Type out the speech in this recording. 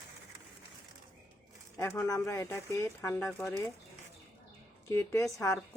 এখন আমরা এটাকে ঠান্ডা করে কেটে সার্ভ।